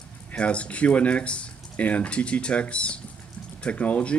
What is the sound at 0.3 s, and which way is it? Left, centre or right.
Speech, left.